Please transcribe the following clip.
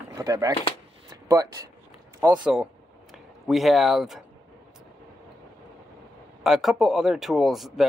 Put that back. But also, we have a couple other tools